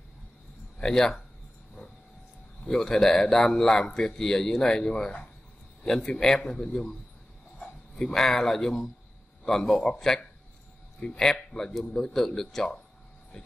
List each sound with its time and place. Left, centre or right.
0.7 s speech: centre
2.6 s a man's voice: centre
7.5 s a sound: centre
8.1 s a man's voice: centre
11.0 s a man's voice: centre